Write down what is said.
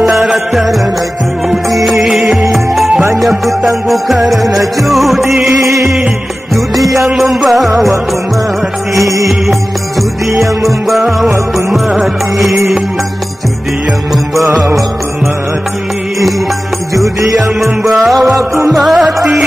Melarat karena judi, banyak hutangku karena judi. Judi yang membawaku mati, judi yang membawaku mati, judi yang membawaku mati, judi yang membawaku mati.